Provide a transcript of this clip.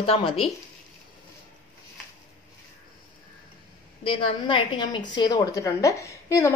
കൊടുത്താൽ മതി. ഇത് നന്നായിട്ട് ഞാൻ മിക്സ് ചെയ്ത് കൊടുത്തിട്ടുണ്ട്. ഇനി